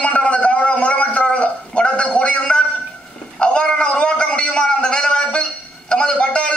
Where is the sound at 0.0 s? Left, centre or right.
Left.